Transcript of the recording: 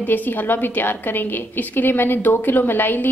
देसी हलवा भी तैयार करेंगे। इसके लिए मैंने 2 किलो मलाई ली।